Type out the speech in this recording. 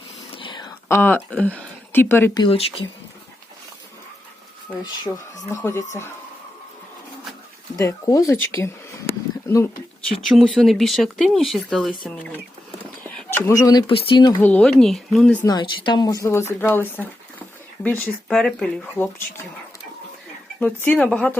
А ті перепілочки, що знаходяться де козочки, ну, чи чомусь вони більш активніші здалися мені, чи може вони постійно голодні, ну не знаю, чи там, можливо, зібралися більшість перепелів, хлопчиків. Ну, ці набагато.